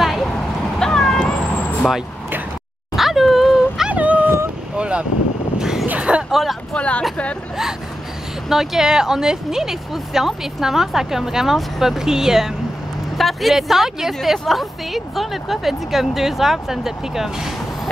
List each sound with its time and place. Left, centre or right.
0.0 s a sound: centre
0.7 s cat: centre
3.0 s dog: centre
3.9 s dog: right
4.7 s vehicle: centre
5.6 s a sound: centre
6.7 s speech: centre
8.5 s speech: centre